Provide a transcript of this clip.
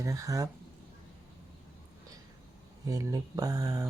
นะครับ เห็นหรือเปล่า?